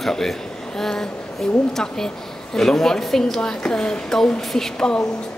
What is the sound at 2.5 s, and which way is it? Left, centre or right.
A child's voice, centre.